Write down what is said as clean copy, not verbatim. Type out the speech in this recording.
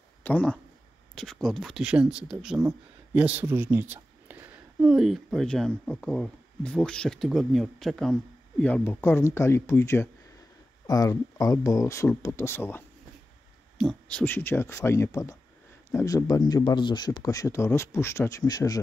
Tona, czy około 2000, także no jest różnica. No i powiedziałem, około 2-3 tygodni odczekam i albo kornkali pójdzie, albo sól potasowa. No, słyszycie, jak fajnie pada. Także będzie bardzo szybko się to rozpuszczać. Myślę, że